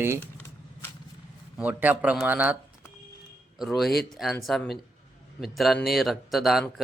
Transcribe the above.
मोठ्या प्रमाणात रोहित यांचा मित्रांनी रक्तदान.